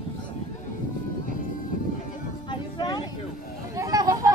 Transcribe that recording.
Are you from?